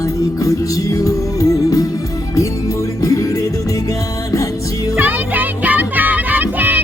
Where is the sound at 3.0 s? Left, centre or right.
Left.